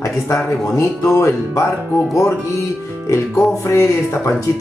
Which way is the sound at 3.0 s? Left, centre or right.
Left.